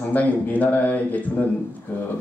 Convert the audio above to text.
상당히 우리나라에게 주는 그